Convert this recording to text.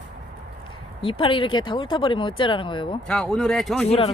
이파리 이렇게 다 훑어버리면 어쩌라는 거예요, 뭐? 자, 오늘의 점심. 죽으라는.